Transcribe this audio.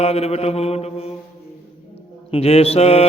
لاگ لپٹ ہو۔ جس۔